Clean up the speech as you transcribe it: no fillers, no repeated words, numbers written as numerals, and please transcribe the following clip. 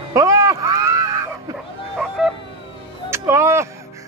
Ah!